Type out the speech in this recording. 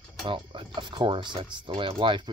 Well, of course, that's the way of life.